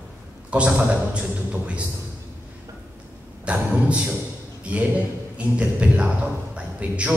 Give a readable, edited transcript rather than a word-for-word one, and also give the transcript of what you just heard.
Cosa fa D'Annunzio in tutto questo? D'Annunzio viene interpellato dai peggiori.